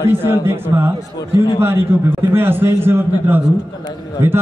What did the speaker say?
Official डेस्कमा पिउने पानीको कृपया स्वयंसेवक मित्रहरू।